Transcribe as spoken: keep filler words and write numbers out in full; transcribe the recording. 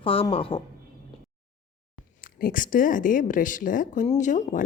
Form ஆகும். Next அதே ப்ரெஷ்ஷில் கொஞ்சம்.